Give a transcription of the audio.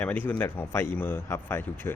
อันนี้คือเป็นแบบของไฟ emer ครับไฟฉุกเฉิน